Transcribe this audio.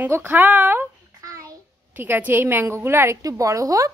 Mango খাও? খাই। ঠিক আছে, এই ম্যাঙ্গোগুলো আরেকটু বড় হোক।